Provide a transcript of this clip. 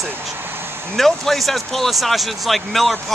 No place has Polish sausage like Miller Park.